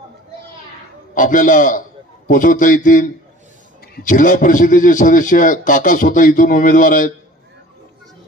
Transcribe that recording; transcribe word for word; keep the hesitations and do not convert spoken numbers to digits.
आपल्याला पोचवता येतील. जिल्हा परिषदेचे सदस्य काका स्वतः इथून उमेदवार आहेत.